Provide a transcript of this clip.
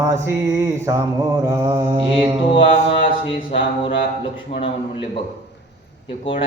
आमासी सामोरा. येतो आमाशी सामोरा. लक्ष्मणा म्हणले, बघ, हे कोण?